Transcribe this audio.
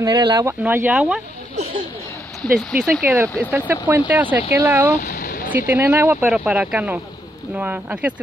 Tener el agua, no hay agua. Dicen que está este puente hacia aquel lado, sí tienen agua, pero para acá no. No han gestionado.